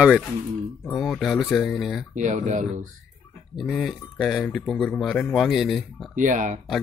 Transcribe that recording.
Sawit. Oh, udah halus ya yang ini ya. Iya, udah halus. Ini kayak yang di Punggur kemarin wangi ini. Iya.